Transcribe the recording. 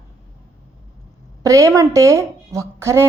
ప్రేమంటే ఒక్కరే.